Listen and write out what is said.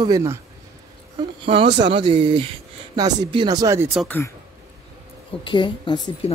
Na. I know say I no dey, na as e be, na so I dey talk am. Okay, na as e be, na.